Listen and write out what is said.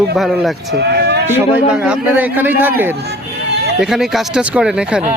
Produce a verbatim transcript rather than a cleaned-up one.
খুব ভালো লাগছে। সবাই বাঙালি। আপনারা এখানেই থাকেন? এখানেই কাজ টাজ করেন এখানে?